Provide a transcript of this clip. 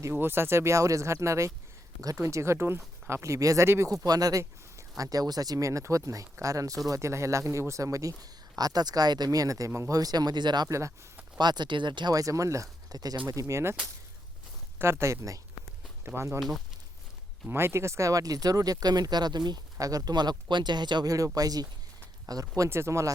ऊसाचं बी ॲव्हरेज घटणार आहे, घटूनची घटून आपली बेजारी बी खूप होणार आहे आणि त्या ऊसाची मेहनत होत नाही. कारण सुरुवातीला ह्या लागणी ऊसामध्ये आताच काय तर मेहनत आहे, मग भविष्यामध्ये जर आपल्याला 5 ते जर ठेवायचं म्हणलं तर त्याच्यामध्ये मेहनत करता येत नाही. तर बांधवांनो, माहिती कसं काय वाटली जरूर एक कमेंट करा तुम्ही. अगर तुम्हाला कोणत्या ह्याच्यावर व्हिडिओ पाहिजे, अगर कोणत्या तुम्हाला.